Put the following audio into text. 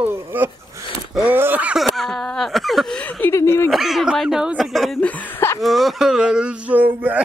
You didn't even get it in my nose again. Oh, that is so bad.